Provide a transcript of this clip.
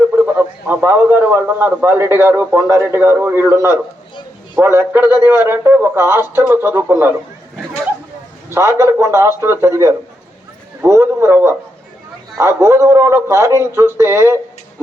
ఇప్పుడు మా బావగారు వాళ్ళు ఉన్నారు, బాలిరెడ్డి గారు, కొండారెడ్డి గారు వీళ్ళు ఉన్నారు. వాళ్ళు ఎక్కడ చదివారంటే ఒక హాస్టల్లో చదువుకున్నారు. చాకలికొండ హాస్టల్లో చదివారు. గోధుమ రవ్వ, ఆ గోధుమ రవ్వలో ఫారిన్ చూస్తే.